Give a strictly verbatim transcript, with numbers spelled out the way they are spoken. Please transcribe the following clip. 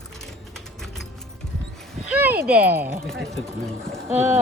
Hi there. ตึกหนึ่ง เออ.